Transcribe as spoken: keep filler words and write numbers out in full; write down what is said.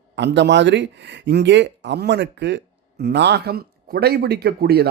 அந்த மாதிரி இங்கே அம்மனுக்கு நாகம் குடைபிடிக்கக்கூடியதாக.